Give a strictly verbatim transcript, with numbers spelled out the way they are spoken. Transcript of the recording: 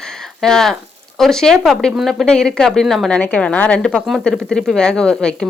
ஒரு ஷேப் அப்படி முன்ன பின்ன இருக்குது அப்படின்னு நம்ம நினைக்க வேணாம். ரெண்டு பக்கமும் திருப்பி திருப்பி வேக வைக்கும்.